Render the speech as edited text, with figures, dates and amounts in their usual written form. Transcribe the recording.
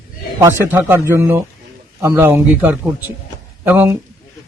পাশে থাকার জন্য আমরা অঙ্গীকার করছি এবং।